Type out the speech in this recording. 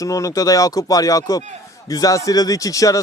O noktada Yakup var. Yakup güzel sıyrıldı iki kişi arasında.